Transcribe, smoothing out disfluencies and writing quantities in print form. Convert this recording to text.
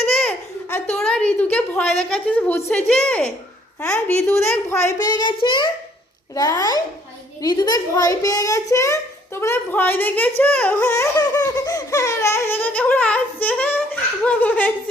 আর তোরা ঋতুকে ভয় দেখাচ্ছিস ভূত সেজে। হ্যাঁ, ঋতু দেখ ভয় পেয়ে গেছে। রায়, ঋতু দেখ ভয় পেয়ে গেছে। তোমরা ভয় দেখেছো? রায় দেখো কেমন হাসছে।